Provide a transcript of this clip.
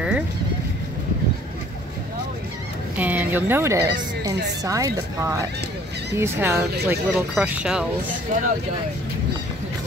And you'll notice inside the pot, these have like little crushed shells.